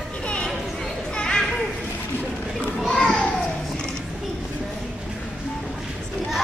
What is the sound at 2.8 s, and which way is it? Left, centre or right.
Children playing, centre.